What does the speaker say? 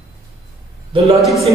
The logic